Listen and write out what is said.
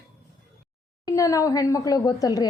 ಇನ್ನು ನಾವು ಹೆಣ್ಮಕ್ಳು ಗೊತ್ತಲ್ರಿ.